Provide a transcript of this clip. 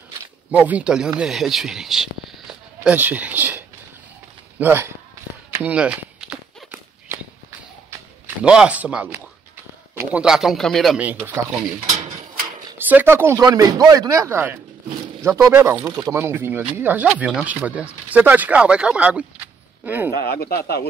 Mas o vinho italiano é diferente. É diferente. Ai. Nossa, maluco. Eu vou contratar um cameraman pra ficar comigo. Você que tá com um drone meio doido, né, cara? É. Já tô bebão, viu? Tô tomando um vinho ali. Já viu, né? Uma chuva dessa. Você tá de carro? Vai cair uma água, hein? É, tá, a água tá.